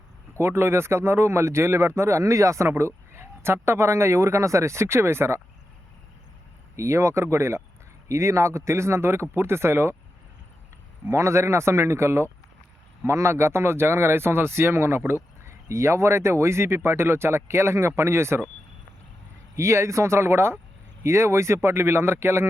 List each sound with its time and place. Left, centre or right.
0.3 s a man's voice: right
6.7 s a man's voice: right
11.1 s a man's voice: right
19.5 s a man's voice: right